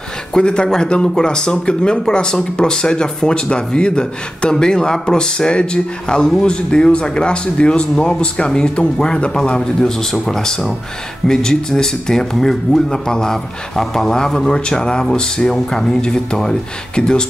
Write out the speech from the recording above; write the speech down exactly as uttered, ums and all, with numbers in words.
Quando ele está guardando no coração, porque do mesmo coração que procede a fonte da vida, também lá procede a luz de Deus, a graça de Deus, novos caminhos. Então guarda a palavra de Deus no seu coração. Medite nesse tempo, mergulhe na palavra. A palavra norteará você a um caminho de vitória. Que Deus